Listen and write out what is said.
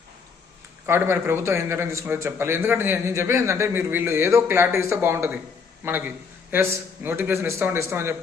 కాబట్టి మరి ప్రభుత్వం ఏం నిర్ణయం తీసుకుంటుందో చెప్పాలి. ఎందుకంటే నేను చెప్పేది ఏంటంటే మీరు వీళ్ళు ఏదో క్లారిటీ ఇస్తే బాగుంటుంది మనకి. ఎస్, నోటిఫికేషన్ ఇస్తామంటే ఇస్తామని చెప్పాలి.